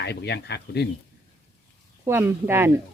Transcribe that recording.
ายบักอย่างคักเขาด้วยนี่ คว่ำด้าน